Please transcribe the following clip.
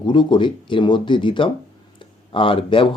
গুঁড়ো করে এর মধ্যে দিতাম। আর ব্যবহার।